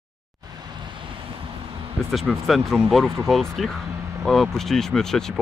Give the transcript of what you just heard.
Jesteśmy w centrum Borów Tucholskich. Opuściliśmy trzeci